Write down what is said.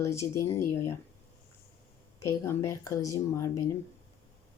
Kılıcı deniliyor ya. Peygamber kılıcım var benim.